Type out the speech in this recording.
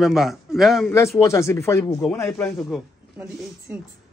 Remember, then let's watch and see before you go. When are you planning to go? On the 18th.